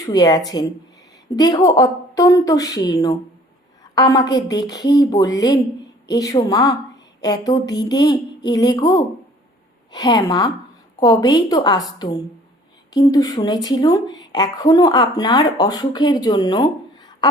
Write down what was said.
শুয়ে আছেন, দেহ অত্যন্ত শীর্ণ। আমাকে দেখেই বললেন, এসো মা, এত দিনে এলে গো। হ্যাঁ মা, কবেই তো আসতুম, কিন্তু শুনেছিলুম এখনও আপনার অসুখের জন্য।